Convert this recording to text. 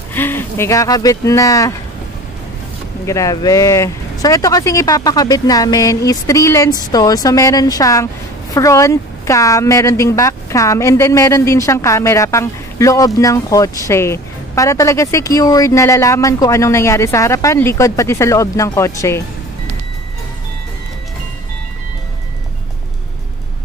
Ikakabit na. Grabe. So, ito kasing ipapakabit namin is 3 lens to. So, meron siyang front cam, meron ding back cam, and then meron din siyang camera pang loob ng kotse. Para talaga secured, nalalaman kung anong nangyari sa harapan, likod, pati sa loob ng kotse.